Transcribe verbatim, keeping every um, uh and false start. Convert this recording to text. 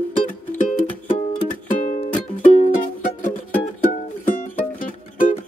(no speech)